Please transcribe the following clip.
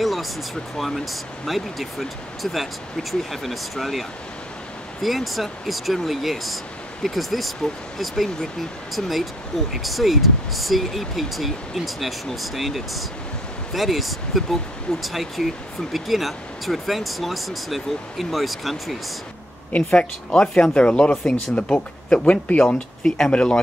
License requirements may be different to that which we have in Australia. The answer is generally yes, because this book has been written to meet or exceed CEPT international standards. That is, the book will take you from beginner to advanced license level in most countries. In fact, I found there are a lot of things in the book that went beyond the amateur